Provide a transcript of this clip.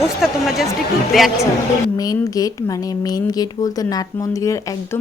অবস্থা তোমরা জাস্ট একটু দেখো। আমাদের মেন গেট, মানে মেন গেট বলতে নাট মন্দিরের একদম।